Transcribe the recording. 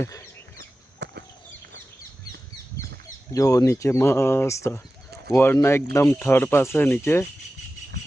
જો નીચે મસ્ત વડના એકદમ થડ પાસે નીચે.